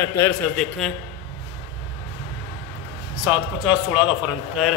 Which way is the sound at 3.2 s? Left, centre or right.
Centre.